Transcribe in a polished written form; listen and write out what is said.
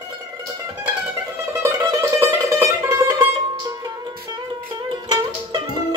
(no speech)